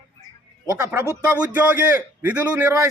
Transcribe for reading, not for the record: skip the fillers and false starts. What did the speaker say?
ఒక ప్రభుత్వ ఉద్యోగి విధులు.